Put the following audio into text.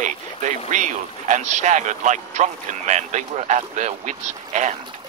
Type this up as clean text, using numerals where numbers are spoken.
They reeled and staggered like drunken men. They were at their wits' end.